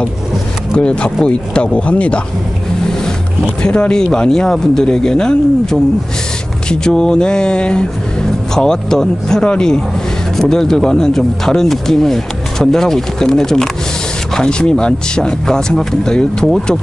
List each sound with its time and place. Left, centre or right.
0.7 s speech: centre
3.6 s speech: centre